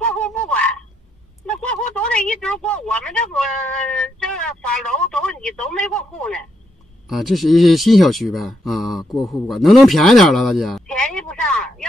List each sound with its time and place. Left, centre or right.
0.0 s frog: centre
1.4 s speech: centre